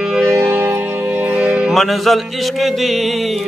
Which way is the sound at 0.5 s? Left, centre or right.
Right.